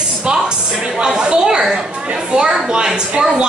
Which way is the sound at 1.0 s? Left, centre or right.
Right.